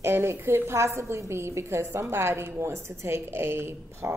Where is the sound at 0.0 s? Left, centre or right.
Right.